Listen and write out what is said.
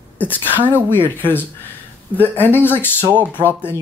It's kind of weird because the ending's like so abrupt and